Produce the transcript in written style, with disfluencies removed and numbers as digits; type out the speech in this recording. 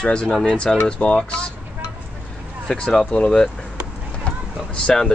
Resin on the inside of this box. Fix it up a little bit. Sand.